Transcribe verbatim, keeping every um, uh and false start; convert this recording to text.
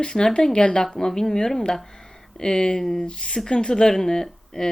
Nereden geldi aklıma bilmiyorum da e, sıkıntılarını,